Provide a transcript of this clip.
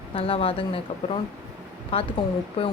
நல்லா வதங்கினதுக்கப்புறம் பார்த்துக்கோங்க, உப்பு.